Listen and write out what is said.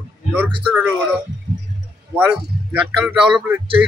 ఎవరికి ఇస్తున్నాడు వాడు? వాళ్ళు ఎక్కడ డెవలప్మెంట్.